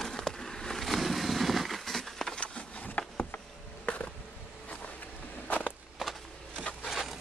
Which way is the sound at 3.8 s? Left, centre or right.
Left.